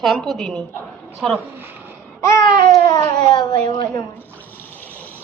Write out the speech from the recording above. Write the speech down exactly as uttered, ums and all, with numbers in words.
Shampoo দিইনি, সরো।